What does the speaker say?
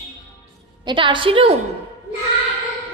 এটা আরশি রুম।